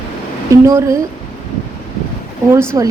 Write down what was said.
இன்னொரு ஹோல்ஸ்.